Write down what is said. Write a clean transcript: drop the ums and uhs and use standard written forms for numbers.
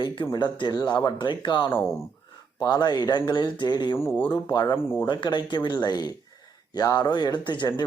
வைக்கும் இடத்தில் அவற்றை காணோம். பல இடங்களில் தேடியும் ஒரு பழம் கூட கிடைக்கவில்லை. யாரோ எடுத்துச் சென்று.